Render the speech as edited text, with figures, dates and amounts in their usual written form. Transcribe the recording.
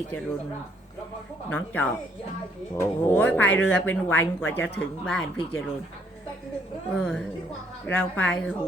จรุน หนองจอก โอ้ โอ้ยพายเรือเป็นวันกว่าจะถึงบ้านพี่จรุน เออ เราพาย